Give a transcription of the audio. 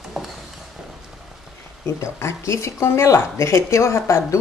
Então, aqui ficou melado, derreteu a rapadura.